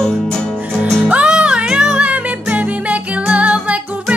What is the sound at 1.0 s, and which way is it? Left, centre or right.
Music, right.